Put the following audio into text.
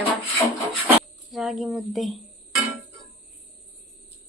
ರಾಗಿ ಮುದ್ದೆ.